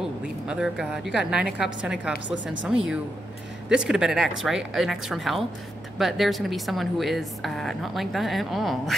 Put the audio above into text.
Holy mother of God. You got 9 of Cups, 10 of Cups. Listen, some of you, this could have been an ex, right? An ex from hell. But there's going to be someone who is not like that at all.